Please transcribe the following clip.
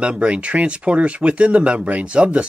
Membrane transporters within the membranes of the